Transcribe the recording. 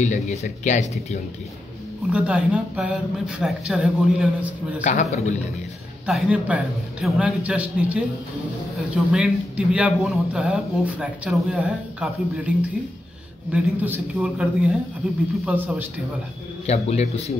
लगी है सर, क्या स्थिति है उनकी? उनका दाहिना पैर में फ्रैक्चर है गोली लगने की वजह से। कहाँ पर गोली लगी है सर? दाहिने पैर में, ठेहुना के जस्ट नीचे जो main tibia bone होता है वो फ्रैक्चर हो गया है। काफ़ी ब्लीडिंग थी, ब्लीडिंग तो सिक्योर कर दिए हैं, अभी बीपी पल्स सब स्टेबल है। क्या बुलेट उसी?